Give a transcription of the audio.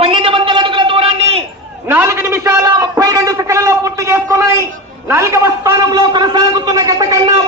1200 అడుగుల దూరాన్ని 4 నిమిషాల 32 సెకండ్లలో పూర్తి చేసుకున్నాయి. నాలుగవ స్థానంలో కొనసాగుతున్న జత కన్నా.